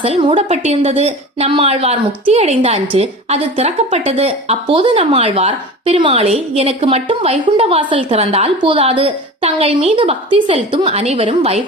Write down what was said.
மூடப்பட்டிருந்தது. நம்மாழ்வார் முக்தி அடைந்த அன்று அது திறக்கப்பட்டது. அப்போது நம்மாழ்வார், பெருமாளே, எனக்கு மட்டும் வைகுண்ட வாசல் திறந்தால் போதாது, தங்கள் மீது பக்தி செலுத்தும் அனைவரும்